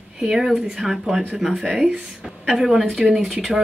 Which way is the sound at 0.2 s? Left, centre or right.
Centre.